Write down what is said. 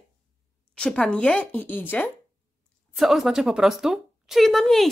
Czy pan je i idzie? Co oznacza po prostu, czy je na miejscu.